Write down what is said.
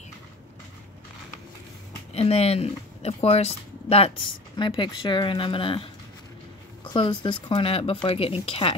And then, of course, that's my picture, and I'm gonna close this corner up before I get any cat